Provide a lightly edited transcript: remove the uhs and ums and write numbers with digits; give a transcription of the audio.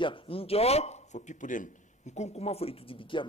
am njo for people dem. Nkunkuma for Etoudi be give am.